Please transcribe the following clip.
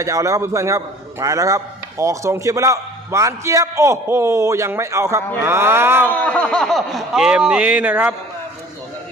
จะเอาแล้วครับเพื่อนๆครับไปแล้วครับ ออกส่งคลิปไปแล้ว หวานเจี๊ยบ โอ้โห ยังไม่เอาครับอ้าว เกมนี้นะครับ